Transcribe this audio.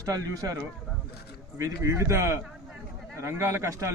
కష్టాలు చూశారు, వివిధ రంగాల కష్టాలు.